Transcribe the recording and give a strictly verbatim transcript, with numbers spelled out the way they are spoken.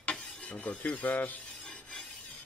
Don't go too fast.